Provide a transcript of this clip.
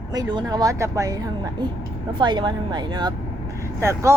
ไม่รู้นะครับว่าจะไปทางไหนรถไฟจะมาทางไหนนะครับ แต่ก็